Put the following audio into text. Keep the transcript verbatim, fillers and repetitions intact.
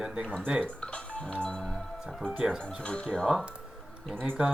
관련된 건데 어, 자, 볼게요. 잠시 볼게요. 얘네가.